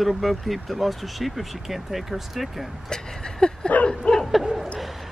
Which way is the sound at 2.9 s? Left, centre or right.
Centre.